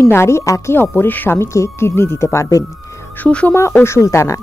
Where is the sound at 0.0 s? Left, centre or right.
Left.